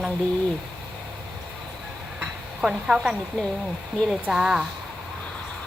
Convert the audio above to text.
ลังดี คนให้เข้ากันนิดนึง นี่เลยจ้า